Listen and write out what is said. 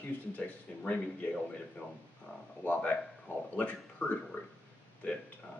Houston, Texas, named Raymond Gale made a film a while back called Electric Purgatory that